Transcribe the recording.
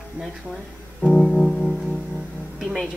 Next one, B major.